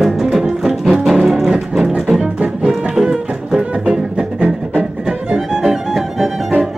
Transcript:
(no speech)